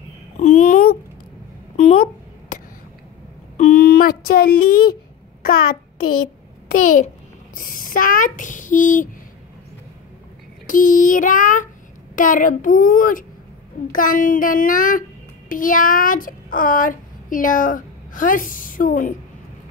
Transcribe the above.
मुफ्त मछली खाते थे। साथ ही खीरा, तरबूज, गंदना, प्याज और लहसुन।